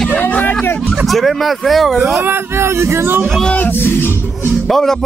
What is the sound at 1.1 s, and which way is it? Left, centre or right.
Speech, centre.